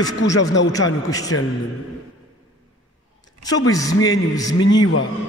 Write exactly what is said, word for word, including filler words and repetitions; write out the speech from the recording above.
Wkurza w nauczaniu kościelnym? Co byś zmienił, zmieniła?